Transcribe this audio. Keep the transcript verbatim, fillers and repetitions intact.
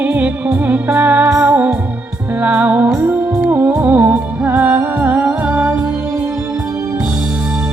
คุ้มเกล้า เหล่าลูกไทย